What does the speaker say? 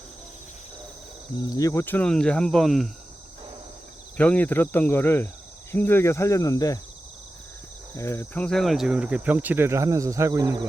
이 고추는 이제 한번 병이 들었던 거를 힘들게 살렸는데 평생을 지금 이렇게 병치레를 하면서 살고 있는 것.